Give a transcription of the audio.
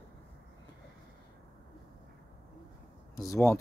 Zvon.